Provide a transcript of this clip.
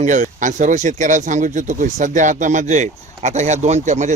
घ्यावे. आणि सर्व शेतकऱ्याला सांगू इच्छितो की सध्या आता म्हणजे आता ह्या दोन म्हणजे.